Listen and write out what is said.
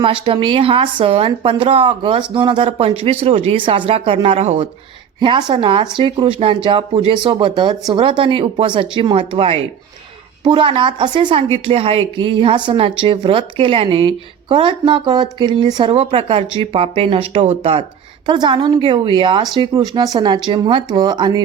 जन्माष्टमी हा सण 15 ऑगस्ट 2025 रोजी साजरा करणार आहोत. ह्या सणात श्रीकृष्णांच्या पूजेसोबतच व्रत आणि उपवासाची महत्त्व आहे. पुराणात असे सांगितले आहे की ह्या सणाचे व्रत केल्याने कळत न कळत केलेली सर्व प्रकारची पापे नष्ट होतात. तर जाणून घेऊया श्रीकृष्ण सणाचे महत्त्व आणि.